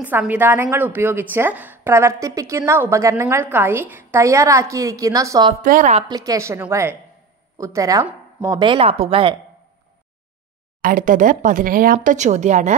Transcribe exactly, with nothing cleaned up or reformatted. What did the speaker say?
സംവിധാനങ്ങൾ ഉപയോഗിച്ച് പ്രവർത്തിപ്പിക്കുന്ന ഉപകരണങ്ങൾക്കായി തയ്യാറാക്കിയിരിക്കുന്ന സോഫ്റ്റ്വെയർ ആപ്ലിക്കേഷനുകൾ. ഉത്തരം മൊബൈൽ ആപ്പുകൾ. അടുത്തത് പതിനേഴാമത്തെ ചോദ്യമാണ്.